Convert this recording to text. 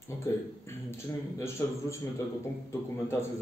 Okej, czyli jeszcze wróćmy do tego punktu dokumentacji.